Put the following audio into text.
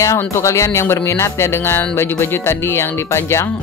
Ya, untuk kalian yang berminat ya dengan baju-baju tadi yang dipajang.